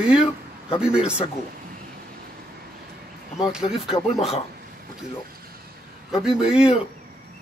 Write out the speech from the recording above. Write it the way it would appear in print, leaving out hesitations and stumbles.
מאיר, רבי מאיר סגור. אמרת לרבקה, בואי מחר. אמרתי לא. רבי מאיר.